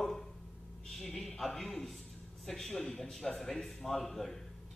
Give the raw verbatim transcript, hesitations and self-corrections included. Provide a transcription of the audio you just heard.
She being abused sexually when she was a very small girl.